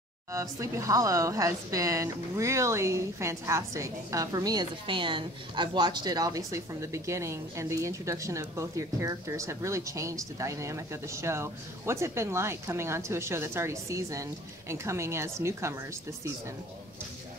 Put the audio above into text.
Sleepy Hollow has been really fantastic for me as a fan. I've watched it obviously from the beginning, and the introduction of both your characters have really changed the dynamic of the show. What's it been like coming onto a show that's already seasoned and coming as newcomers this season?